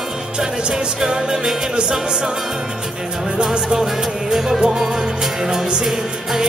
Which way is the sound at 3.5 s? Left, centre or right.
Right.